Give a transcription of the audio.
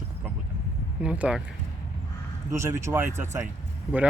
Попробуйте. Ну так. Дуже відчувається цей. Буряк.